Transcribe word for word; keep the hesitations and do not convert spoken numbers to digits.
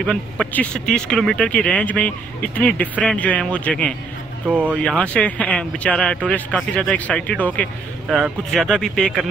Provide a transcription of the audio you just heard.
तकरीबन पच्चीस से तीस किलोमीटर की रेंज में इतनी डिफरेंट जो है वो जगह। तो यहाँ से बेचारा टूरिस्ट काफ़ी ज़्यादा एक्साइटेड होके कुछ ज़्यादा भी पे करने।